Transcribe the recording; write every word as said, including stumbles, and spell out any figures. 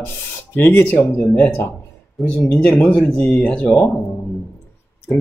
빌 게이츠가 문제였네. 자, 우리 지금 민재는 뭔 소리인지 하죠. 음.